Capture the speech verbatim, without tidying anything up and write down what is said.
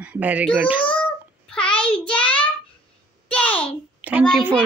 Very good. Two five ja ten. Thank you for.